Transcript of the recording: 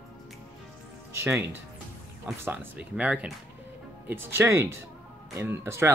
Tuned. I'm starting to speak American. It's tuned in Australia.